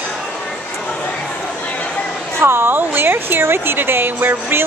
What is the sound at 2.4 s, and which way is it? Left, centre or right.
Speech, right.